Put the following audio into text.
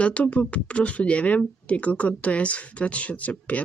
No to bo po prostu nie wiem. Jego konto jest w 2001.